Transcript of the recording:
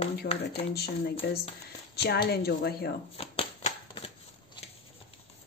Want your attention, like this challenge over here.